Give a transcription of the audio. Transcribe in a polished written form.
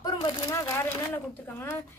அப்புறம் பார்த்தீங்கன்னா வேறு என்னென்ன கொடுத்துருக்காங்கன்னா,